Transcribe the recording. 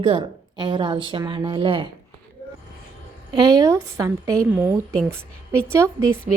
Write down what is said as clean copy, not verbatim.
Air ആവശ്യമാണ് അല്ലേ? Air sometime move things. Which of these?